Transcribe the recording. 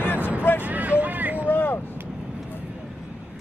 Suppression is always 4 rounds.